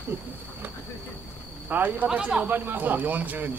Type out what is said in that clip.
ああいう形で呼ばれます。この40日。